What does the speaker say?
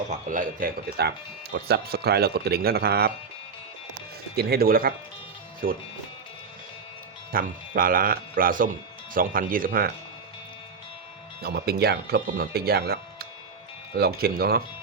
ฝากกดไลค์กดแชร์กดติดตามกด Subscribe แล้วกดกระดิ่งด้วยนะครับ กินให้ดูแล้วครับ สูตร ทำปลาร้าปลาส้ม 2025 เอามาปิ้งย่างครบกำหนดปิ้งย่างแล้ว ลองชิมดูเนาะ